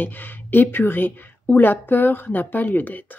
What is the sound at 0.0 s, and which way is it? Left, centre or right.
Speech, left.